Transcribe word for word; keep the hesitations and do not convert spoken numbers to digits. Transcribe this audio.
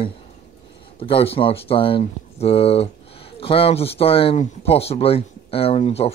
The ghost knife staying, the clowns are staying, possibly. Aaron's off.